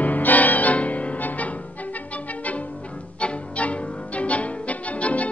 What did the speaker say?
(no speech)